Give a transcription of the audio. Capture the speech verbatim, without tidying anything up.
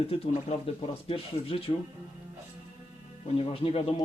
Tytuł naprawdę po raz pierwszy w życiu, ponieważ nie wiadomo.